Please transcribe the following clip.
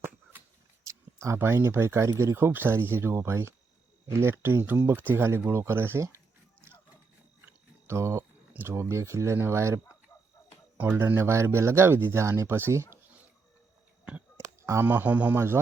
આ ભાઈની ભાઈ કારીગરી ખૂબ સારી છે. જુઓ ભાઈ, ઇલેક્ટ્રિક ચુંબકથી ખાલી ગોળો કરે છે. તો જો બે ખીલ્લાને વાયર હોલ્ડરને વાયર બે લગાવી દીધા અને પછી આમાં હોમમાં.